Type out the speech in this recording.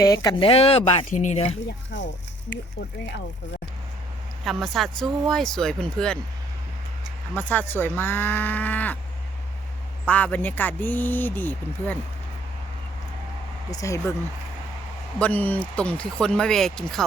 กันเด้อบาดที่นี่เด้อ ไม่อยากเข้า อดไว้เอา ธรรมชาติสวยสวยเพื่อนๆ ธรรมชาติสวยมาก ป่าบรรยากาศดีดีเพื่อนๆ เดี๋ยวจะให้เบิ่ง ບ່ອนตรงที่คนมาแวะกินข้าว